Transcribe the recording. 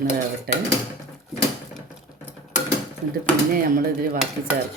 വേവട്ടെ. എന്നിട്ട് പിന്നെ നമ്മളിതിൽ ബാക്കി ചേർക്കും.